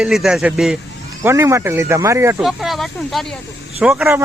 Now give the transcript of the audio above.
લીધા છે બે. કોની માટે લીધા? મારી હાટું? છોકરા વાટું, તારી હાટું. છોકરા.